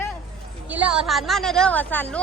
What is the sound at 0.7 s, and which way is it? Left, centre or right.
Speech, centre.